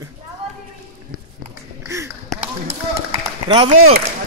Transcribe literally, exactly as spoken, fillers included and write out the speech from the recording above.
Μπράβο!